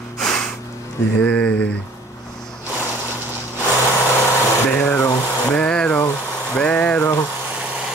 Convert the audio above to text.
Yeah. 메롱, 메롱, 메롱.